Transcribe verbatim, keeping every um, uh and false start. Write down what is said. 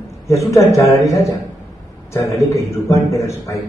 Ya sudah, jalani saja. Jalani kehidupan dengan sebaik.